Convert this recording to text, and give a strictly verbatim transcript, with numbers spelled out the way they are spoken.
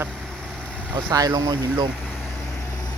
เอาทรายลงเอาหินลง